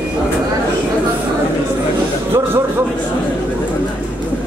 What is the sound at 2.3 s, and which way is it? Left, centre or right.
Speech, right.